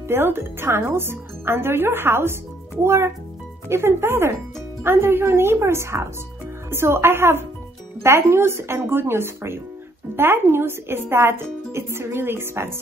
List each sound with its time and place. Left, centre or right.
0.1 s speech: right